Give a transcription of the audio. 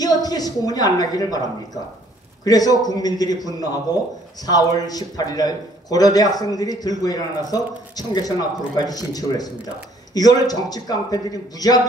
어떻게 소문이 안 나기를 바랍니까? 그래서 국민들이 분노하고 4월 18일 날 고려대 학생들이 들고 일어나서 청계천 앞으로까지 진출을 했습니다. 이거를 정치 깡패들이 무자비.